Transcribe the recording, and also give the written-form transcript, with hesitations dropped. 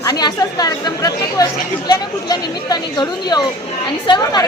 आणि असाच कार्यक्रम प्रत्येक वर्षी कुठल्या ना कुठल्या निमित्ताने घडून येवो आणि सर्व.